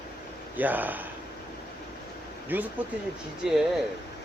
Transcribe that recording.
야, 뉴스포티지 디젤.